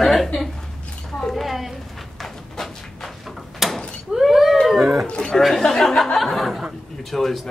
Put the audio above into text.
Right. Okay. Woo! All right. Utilities.